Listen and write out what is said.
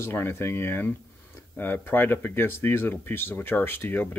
Or anything in, pried up against these little pieces, which are steel, but